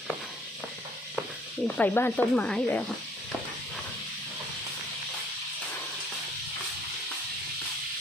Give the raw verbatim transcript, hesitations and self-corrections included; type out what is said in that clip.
วิ่งไปบ้านต้นไม้แล้ว